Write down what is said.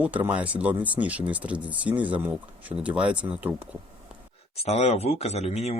Тримає сідло міцніше, ніж традиційний замок, що надівається на трубку. Сталева вилка з алюмінієвим.